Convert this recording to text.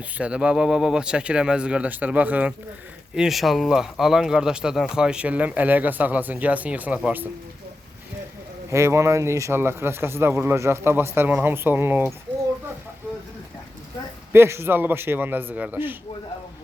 Üstədir. Bax, bax, bax, bax, çəkirəm əziz qardaşlar, baxın. İnşallah alan qardaşlardan xahiş edirəm, əlaqə saxlasın, gəlsin, yığsın, aparsın. Heyvana indi inşallah kraskası da vurulacaq, davas dərmanı hamısı olunub. Orada özünüz gətirsə 550 baş heyvan əziz qardaş. Qoyda.